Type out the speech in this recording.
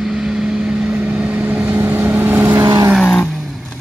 (no speech)